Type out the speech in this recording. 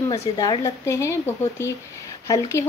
मज़ेदार लगते हैं, बहुत ही हल्के।